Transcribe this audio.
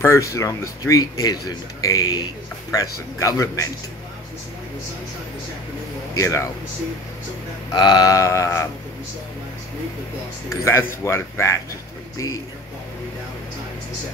Person on the street isn't a oppressive government. You know. Because that's what a fascist would be.